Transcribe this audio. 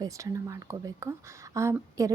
ಪೇಸ್ಟನ್ನು ಮಾಡ್ಕೋಬೇಕು. ಆ ಎರಡು.